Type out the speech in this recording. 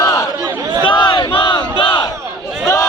Здай мандат!